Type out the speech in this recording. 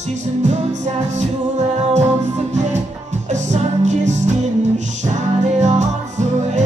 She's a new tattoo that I won't forget. A sun-kissed skin shining on forever.